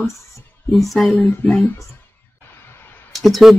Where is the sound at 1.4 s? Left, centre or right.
Left.